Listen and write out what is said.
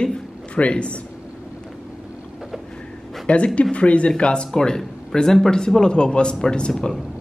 Phrase. Adjective ফ্রেজের কাজ করে present participle অথবা পাস্ট পার্টিসিপল।